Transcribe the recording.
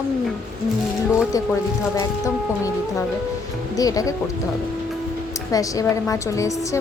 লোতে করে দিতে হবে, একদম কমিয়ে দিতে হবে, দিয়ে এটাকে করতে হবে। ব্যাস, এবারে মা চলে এসছে।